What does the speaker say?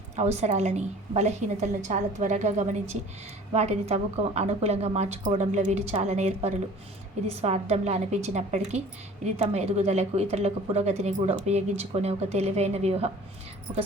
అవసరాలని, బలహీనతలను చాలా త్వరగా గమనించి వాటిని తమకు అనుకూలంగా మార్చుకోవడంలో వీరు చాలా నేర్పరులు. ఇది స్వార్థంలా అనిపించినప్పటికీ ఇది తమ ఎదుగుదలకు, ఇతరులకు పురోగతిని కూడా ఉపయోగించుకునే ఒక తెలివైన వ్యూహం. ఒక.